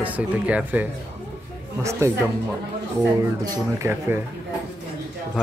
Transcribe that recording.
असं इथे कॅफे आहे, मस्त एकदम ओल्ड जुनं कॅफे आहे.